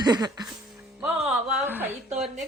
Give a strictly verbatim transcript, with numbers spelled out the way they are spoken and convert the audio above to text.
บ่ว่าข่อยอีตนเนี่ย.